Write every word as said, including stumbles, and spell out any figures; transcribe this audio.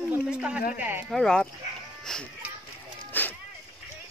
Sarap.